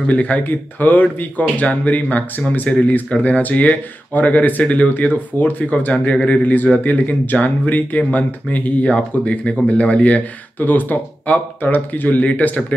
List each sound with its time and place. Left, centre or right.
0.0 s speech: left
10.6 s speech: left